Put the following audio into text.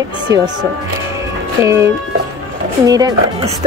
Precioso. Miren, esto.